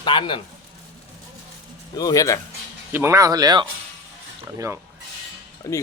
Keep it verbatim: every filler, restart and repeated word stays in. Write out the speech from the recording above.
ตาลนั่น รู้เผ็ดอ่ะกินบังนาวซะแล้ว พี่น้อง อันนี้